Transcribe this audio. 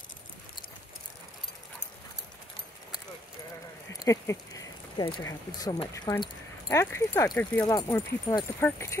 You guys are having so much fun. I actually thought there'd be a lot more people at the park today.